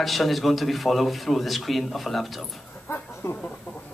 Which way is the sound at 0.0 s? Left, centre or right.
Centre.